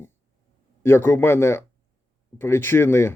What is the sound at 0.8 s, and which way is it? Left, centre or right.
Speech, left.